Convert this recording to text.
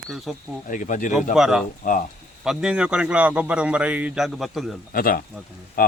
ಸೊಪ್ಪು. ಅದಕ್ಕೆ ಪಜಿರು. ಗೊಬ್ಬರ. ತಪ್ಪು. 15 ಎಕರೆಗಳ ಗೊಬ್ಬರ ಗೊಬ್ಬರ ಈ ಜಾಗ ಬರ್ತದೆ ಅಲ್ಲ. ಆತಾ. ಬರ್ತದೆ.